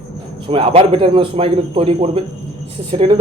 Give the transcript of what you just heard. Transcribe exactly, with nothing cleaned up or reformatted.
সময় আবার বেটারমেন্টের সময় কিন্তু তৈরি করবে, সেটা।